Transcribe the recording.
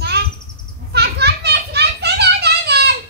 Saklanma.